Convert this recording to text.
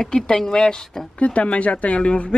Aqui tenho esta, que também já tem ali uns.